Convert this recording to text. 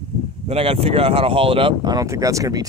Then I got to figure out how to haul it up. I don't think that's going to be